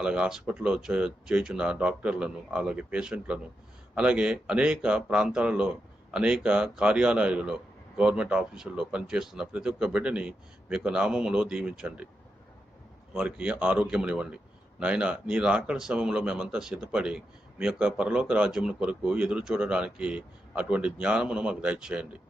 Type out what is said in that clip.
అలాగే హాస్పిటల్లో చేయుచున్న డాక్టర్లను, అలాగే పేషెంట్లను, అలాగే అనేక ప్రాంతాలలో, అనేక కార్యాలయాలలో, గవర్నమెంట్ ఆఫీసుల్లో పనిచేస్తున్న ప్రతి ఒక్క బిడ్డని మీ యొక్క నామములో దీవించండి. వారికి ఆరోగ్యమునివ్వండి నాయన. నీ రాకడ సమయంలో మేమంతా సిద్ధపడి మీ యొక్క పరలోక రాజ్యమును కొరకు ఎదురు చూడడానికి అటువంటి జ్ఞానమును మాకు దయచేయండి.